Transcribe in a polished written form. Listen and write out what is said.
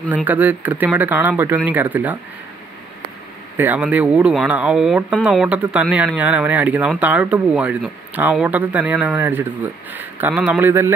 നിങ്ങൾക്കത് കൃത്യമായിട്ട് കാണാൻ പറ്റുമെന്ന് എനിക്കറിയത്തില്ല. അവൻ ദേ ഓടുവാണ്. ആ ഓട്ടുന്ന ഓട്ടത്തിൽ തന്നെയാണ് ഞാൻ അവനെ അടിക്കുന്നത്. അവൻ താഴോട്ട് പോവുമായിരുന്നു. ആ ഓട്ടത്തിൽ തന്നെയാണ് അവനെ അടിച്ചെടുത്തത്. കാരണം നമ്മളിതെല്ലാം.